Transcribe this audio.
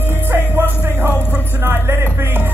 You take one thing home from tonight, let it be.